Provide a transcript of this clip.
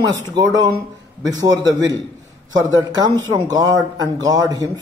Must go down before the will, for that comes from God and God Himself.